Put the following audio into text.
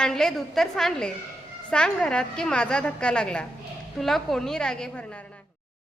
सांडले दूध तर सांडले. सांग घरात की माझा धक्का लागला. तुला कोणी रागे भरणार नाही.